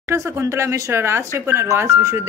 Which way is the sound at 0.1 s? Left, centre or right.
Right.